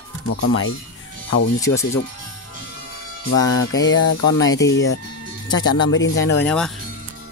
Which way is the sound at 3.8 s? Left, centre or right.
Left.